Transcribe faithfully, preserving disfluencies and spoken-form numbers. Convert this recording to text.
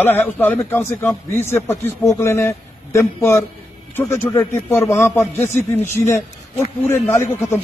नाला है, उस नाले में कम से कम बीस से पच्चीस पोकलेने, डंपर, छोटे छोटे टिप्पर, वहां पर जे सी बी मशीनें और पूरे नाले को खत्म।